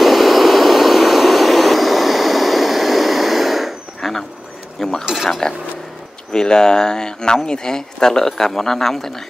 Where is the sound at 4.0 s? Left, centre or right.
Centre.